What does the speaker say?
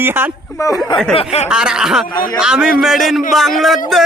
আর আমি made in Bangladesh.